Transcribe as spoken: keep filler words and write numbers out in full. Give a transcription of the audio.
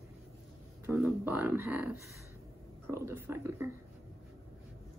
From the bottom half curl definer.